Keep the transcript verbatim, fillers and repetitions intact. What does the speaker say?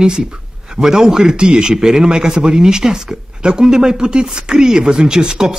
Nisip. Vă dau hârtie și pere numai ca să vă liniștească. Dar cum de mai puteți scrie văzând ce scop